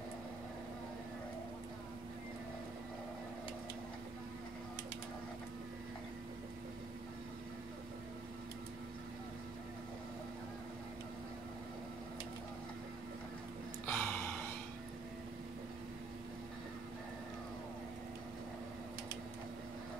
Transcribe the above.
Ah.